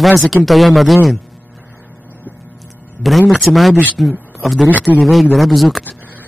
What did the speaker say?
ווייס ס'קומט א יום הדין. ברענג מיך צום אייבערשטן אויף די ריכטיגע וועג, דער רבי זאגט.